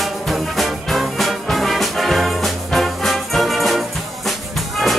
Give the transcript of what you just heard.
(no speech)